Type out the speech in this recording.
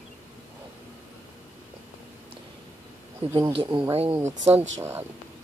We've been getting rain with sunshine.